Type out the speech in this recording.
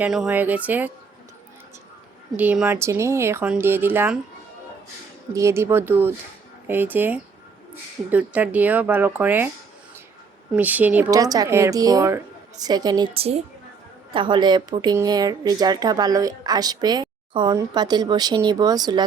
হয়ে গেছে ডিম আর চিনি এখন দিয়ে দিলাম। দিয়ে দিব দুধ। এই যে দুধটা দিয়েও ভালো করে মিশিয়ে নিব। এরপর সেঁকে নিচ্ছি, তাহলে পুডিংয়ের রেজাল্টটা ভালোই আসবে। এখন পাতিল বসিয়ে নিব চুলা।